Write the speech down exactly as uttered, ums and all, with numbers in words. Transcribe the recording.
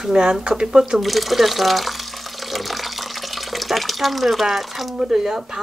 그러면 커피포트 물을 끓여서 좀 따뜻한 물과 찬물을요.